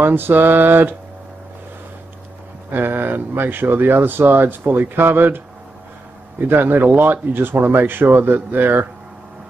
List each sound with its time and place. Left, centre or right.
0.0 s speech: right
2.7 s speech: right
6.4 s speech: right